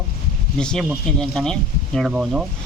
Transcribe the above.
ಬಿಸಿ ಮುಟ್ಟಿದೆ ಅಂತಲೇ ಹೇಳ್ಬೋದು.